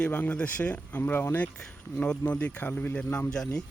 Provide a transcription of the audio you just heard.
বাংলাদেশে আমরা অনেক নদ নদী খাল বিলের নাম জানি।